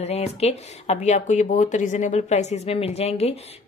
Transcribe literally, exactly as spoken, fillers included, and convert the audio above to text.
रहे हैं इसके। अभी आपको ये बहुत रीजनेबल प्राइसेस में मिल जाएंगे।